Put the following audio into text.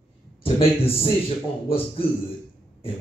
To make decision on what's good and